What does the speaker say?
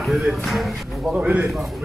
Really?